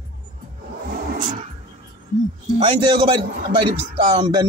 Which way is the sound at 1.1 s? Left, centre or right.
Right.